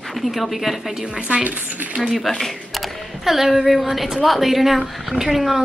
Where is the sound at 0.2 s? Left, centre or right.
Centre.